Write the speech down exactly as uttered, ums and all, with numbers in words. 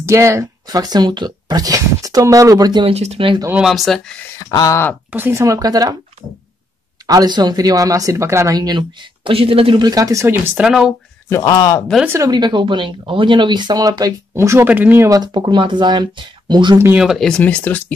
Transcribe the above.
G, fakt jsem mu to, proti, to melu, proti Manchester United, omlouvám se. A poslední samolepka teda, Alisson, který máme asi dvakrát na výměnu. Takže tyhle ty duplikáty si hodím stranou. No a velice dobrý pack opening, hodně nových samolepek, můžu opět vyměňovat, pokud máte zájem, můžu vyměňovat i z mistrovství.